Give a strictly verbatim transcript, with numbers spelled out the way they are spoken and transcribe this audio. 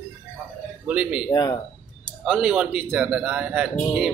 Bullied me. Yeah. Only one teacher that I had Oh. him.